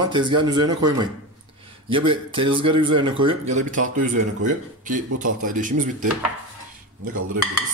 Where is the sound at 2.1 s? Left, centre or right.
Centre.